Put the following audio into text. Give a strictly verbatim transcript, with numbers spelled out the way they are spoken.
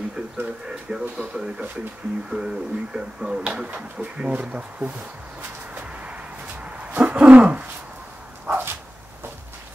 Polityce. Jarosław Kaczyński w weekend no, poświęcił Morda w kubek.